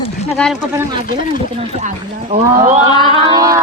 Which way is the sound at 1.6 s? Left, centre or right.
Right.